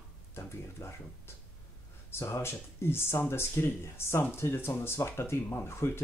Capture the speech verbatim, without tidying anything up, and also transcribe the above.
Den virvlar runt. Så hörs ett isande skri samtidigt som den svarta dimman skjuter.